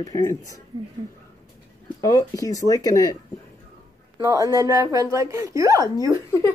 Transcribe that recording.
Your parents. Oh, he's licking it. No, and then my friend's like, you're on you.